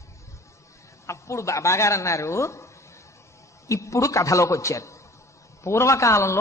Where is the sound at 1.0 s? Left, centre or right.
Left.